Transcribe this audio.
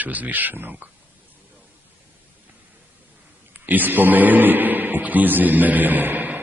Uzvišenog. I spomeni u knjizi Merjemu.